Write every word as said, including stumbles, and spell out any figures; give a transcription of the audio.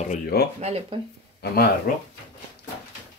Amarro yo. Dale, pues. Amarro.